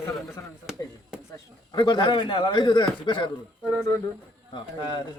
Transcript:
আরেকবার এই যে দেখছি বেশি ধরুন। হ্যাঁ।